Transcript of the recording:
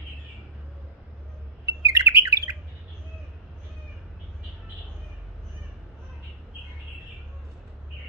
(no speech)